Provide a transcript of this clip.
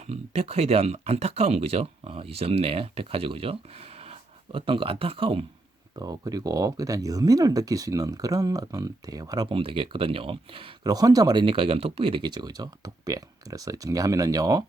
백화에 대한 안타까움, 그죠? 이점내 백화죠, 그죠? 어떤 그 안타까움, 또 그리고 그에 대한 연민을 느낄 수 있는 그런 어떤 대화라 보면 되겠거든요. 그리고 혼자 말이니까 이건 독백이 되겠죠, 그죠? 독백. 그래서 정리하면은요.